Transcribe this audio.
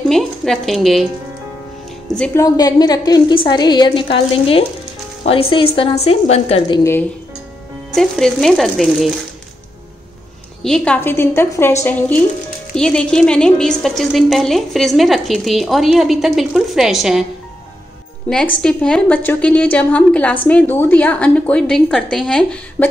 में रखेंगे। Ziplock bag में रख के इनकी सारे एयर निकाल देंगे और इसे इस तरह से बंद कर देंगे, इसे फ्रिज में रख देंगे। ये काफ़ी दिन तक फ्रेश रहेंगी। ये देखिए, मैंने 20-25 दिन पहले फ्रिज में रखी थी और ये अभी तक बिल्कुल फ्रेश है। नेक्स्ट टिप है बच्चों के लिए, जब हम गिलास में दूध या अन्य कोई ड्रिंक करते हैं,